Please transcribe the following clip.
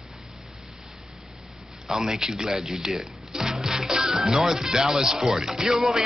I'll make you glad you did. North Dallas 40. You're moving.